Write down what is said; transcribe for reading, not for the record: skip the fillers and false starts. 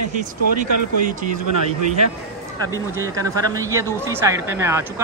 Historical कोई चीज़ बनाई हुई है। अभी मुझे ये कन्फर्म है। ये दूसरी साइड पे मैं आ चुका।